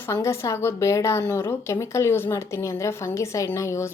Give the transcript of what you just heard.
Fungus ಆಗೋದು ಬೇಡ ಅನ್ನೋರು ಕೆಮಿಕಲ್ ಯೂಸ್ ಮಾಡ್ತೀನಿ ಅಂದರೆ ಫಂಗಿಸೈಡ್ನ ಯೂಸ್.